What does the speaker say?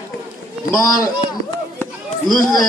Hmar